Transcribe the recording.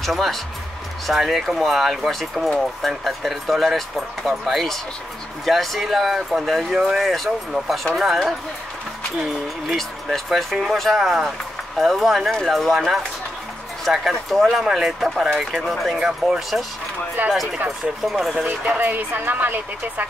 Más. Sale como a algo así como $33 por país. Ya sí, cuando él vio eso, no pasó nada y listo. Después fuimos a aduana, en la aduana sacan toda la maleta para ver que no tenga bolsas plásticas, ¿cierto, Margarita? Sí, te revisan la maleta y te sacan.